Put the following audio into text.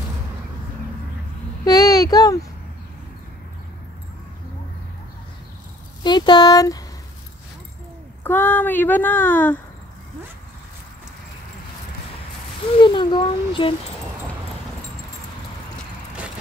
Hey, come. Nathan. Come, may iba na. Anong ginagawa mo dyan?